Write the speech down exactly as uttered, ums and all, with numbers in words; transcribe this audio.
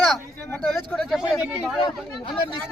మొత్తం వెళ్ళొచ్చుకుంటే చెప్పండి.